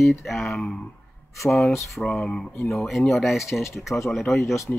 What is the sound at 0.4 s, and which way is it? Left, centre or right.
Speech, centre.